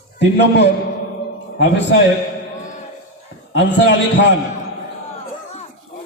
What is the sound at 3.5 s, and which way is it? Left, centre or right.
Speech, left.